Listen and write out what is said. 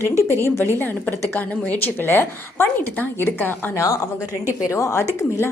ரெண்டு பேரையும் வெளியில அனுப்புறதுக்கான முயற்சிகளை பண்ணிட்டு தான் இருக்கேன். ஆனா அவங்க ரெண்டு பேரும் அதுக்கு மேல